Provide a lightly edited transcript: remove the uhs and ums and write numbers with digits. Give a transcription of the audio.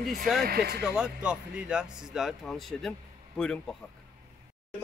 İndi isə keçid alaq daxili ilə sizləri tanış edim. Buyurun baxaq.